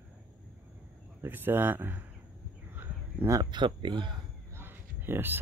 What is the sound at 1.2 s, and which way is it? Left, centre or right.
Speech, right.